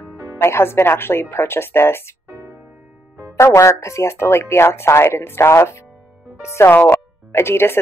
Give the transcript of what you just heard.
My husband actually purchased this for work because he has to like be outside and stuff. So Adidas